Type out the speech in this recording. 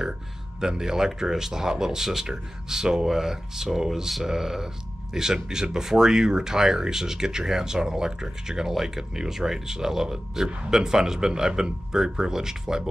Then the Electra is the hot little sister. So it was. He said before you retire, he says, get your hands on an Electra because you're going to like it. And he was right. He said, I love it. They've been fun. I've been very privileged to fly both.